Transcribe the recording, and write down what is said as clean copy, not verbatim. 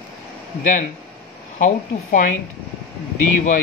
Then how to find dy